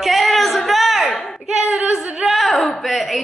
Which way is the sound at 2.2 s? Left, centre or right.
Centre.